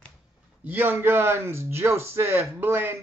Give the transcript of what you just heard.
Young Guns, Joseph.